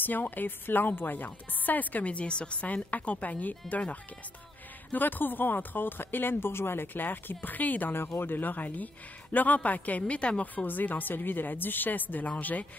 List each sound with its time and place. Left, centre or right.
0.0 s a woman's voice: left
4.9 s a woman's voice: left
7.9 s a woman's voice: left
10.5 s a woman's voice: left